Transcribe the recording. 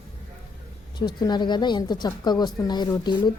చూస్తున్నారు కదా ఎంత చక్కగా వస్తున్నాయి రోటీలు.